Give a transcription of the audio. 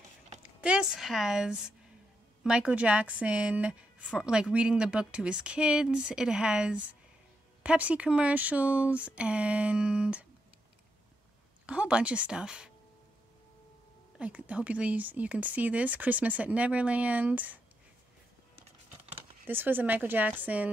This has Michael Jackson for like reading the book to his kids. It has Pepsi commercials and a whole bunch of stuff. I hope you can see this. Christmas at Neverland. This was a Michael Jackson.